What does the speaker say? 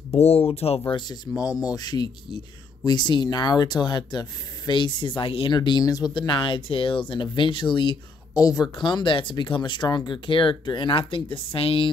Boruto versus Momoshiki. We see Naruto have to face his like inner demons with the Nine Tails and eventually overcome that to become a stronger character. And I think the same